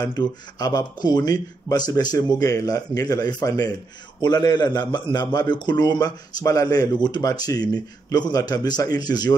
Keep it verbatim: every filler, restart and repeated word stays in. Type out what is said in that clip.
Ababukhuni base besemukela ngendlela efanele. Ulalela nama bekhuluma, sibalalele ukuthi bathini. Lokho kungathambisa inhliziyo.